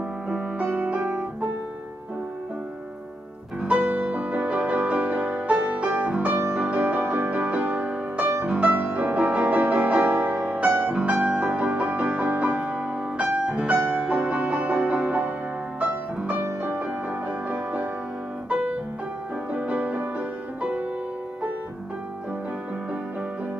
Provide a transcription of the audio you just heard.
(no speech)